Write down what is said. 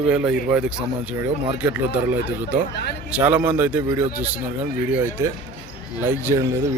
2025కి సంబంధించిన వీడియో. మార్కెట్లో ధరలు అయితే చూద్దాం. చాలామంది అయితే వీడియో చూస్తున్నారు కానీ వీడియో అయితే లైక్ చేయడం లేదు.